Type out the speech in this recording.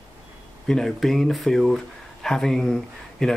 You know, being in the field, having,